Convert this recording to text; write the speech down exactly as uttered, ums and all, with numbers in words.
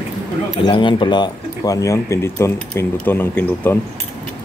Kailangan pala kuan yon, pinduton, pinduton ng pinduton.